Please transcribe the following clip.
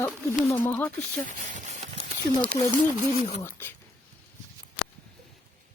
Буду намагатися цю накладну зберігати.